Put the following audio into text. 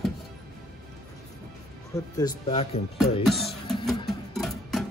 Put this back in place.